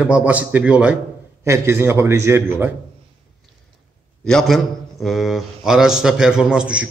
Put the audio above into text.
Basit de bir olay. Herkesin yapabileceği bir olay. Yapın. Araçta performans düşük.